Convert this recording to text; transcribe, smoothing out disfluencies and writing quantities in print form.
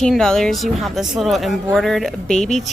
$15, you have this little embroidered baby